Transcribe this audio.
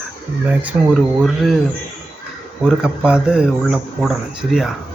Maximum ஒரு கப்பாவது உள்ளே போடணும், சரியா?